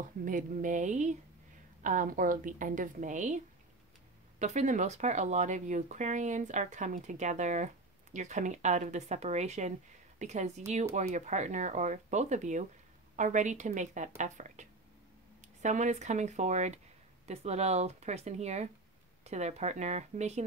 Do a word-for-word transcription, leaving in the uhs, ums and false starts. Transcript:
Mid-May, um, or the end of May. But for the most part, a lot of you Aquarians are coming together. You're coming out of the separation because you or your partner or both of you are ready to make that effort. Someone is coming forward, this little person here, to their partner, making